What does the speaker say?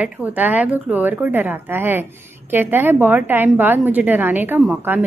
होता है वो क्लोवर को डराता है, कहता है बहुत टाइम बाद मुझे डराने का मौका मिला।